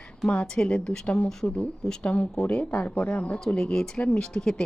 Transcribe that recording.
মা ছেলের দুষ্টামো শুরু, দুষ্টামো করে তারপরে আমরা চলে গিয়েছিলাম মিষ্টি খেতে।